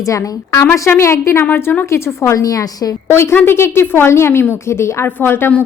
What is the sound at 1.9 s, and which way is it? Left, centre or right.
Speech, left.